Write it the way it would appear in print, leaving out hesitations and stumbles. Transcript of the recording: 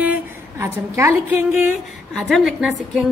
आज हम क्या लिखेंगे? आज हम लिखना सीखेंगे।